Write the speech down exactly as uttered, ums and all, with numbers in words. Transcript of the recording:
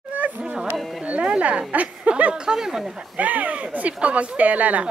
ララ。彼もね、尻尾も来たよ、ララ。